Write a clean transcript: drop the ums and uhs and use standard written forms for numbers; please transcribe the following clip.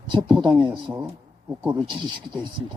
체포당해서 옥고를 치르시기도 했습니다.